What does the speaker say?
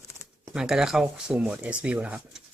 มันก็จะเข้าสู่โหมด S view นะครับ